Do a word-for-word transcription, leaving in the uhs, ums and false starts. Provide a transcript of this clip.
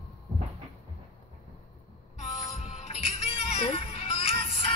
Go.